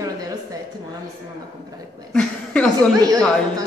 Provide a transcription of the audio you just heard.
Dei rossetti, ma mi sto andando a comprare questo. Sono Poi io gli ho fatto.